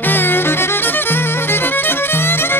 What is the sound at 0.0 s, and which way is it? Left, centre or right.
Music, left.